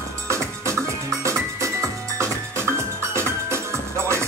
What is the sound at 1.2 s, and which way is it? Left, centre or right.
Music, right.